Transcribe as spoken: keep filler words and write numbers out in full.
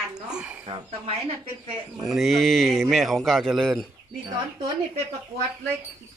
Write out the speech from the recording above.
เนาะ ครับ สมัยนั้นเป็นเปะมือ นี่แม่ของก้าวเจริญ นี่ตอนตัวนี่ไปประกวดเลย